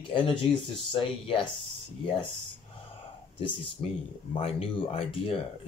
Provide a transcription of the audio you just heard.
Energy is to say yes, yes, this is me, my new idea.